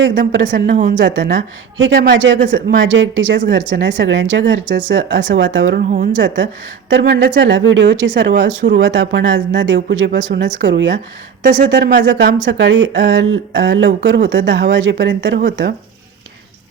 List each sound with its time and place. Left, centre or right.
0.0 s speech: right
0.7 s speech: right
0.9 s speech: right